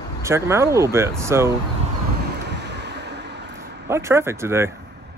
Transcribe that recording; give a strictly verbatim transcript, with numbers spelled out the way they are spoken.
Check them out a little bit. So, a lot of traffic today.